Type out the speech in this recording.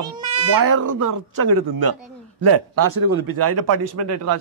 വയറ് നിറച്ചങ്ങോട്ട് തിന്നുക അല്ലേ? റാഷിനെ കൊതിപ്പിച്ചത് അതിന്റെ പണിഷ്മെന്റ് ആയിട്ട്.